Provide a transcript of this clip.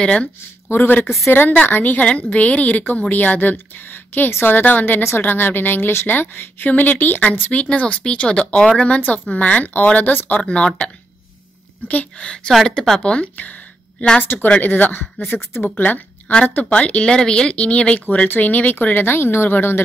தவிர ஒருவருக்கு சிறந்த அணிகலன் வேறு இருக்க முடியாது. ஓகே, ஸோ அதை தான் வந்து என்ன சொல்கிறாங்க அப்படின்னா இங்கிலீஷில் humility and sweetness of speech are the ornaments of man, all others are not. Okay, so அடுத்து பார்ப்போம். லாஸ்ட் குறள் இதுதான் இந்த சிக்ஸ்த் புக்கில். அறத்துப்பால் இல்லறவியல் இனியவை கூறல். ஸோ இனியவை கூறல தான் இன்னொரு வேர்டு வந்து.